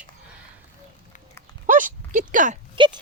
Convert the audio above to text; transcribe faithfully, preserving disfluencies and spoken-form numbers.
Hoş git gel. Git.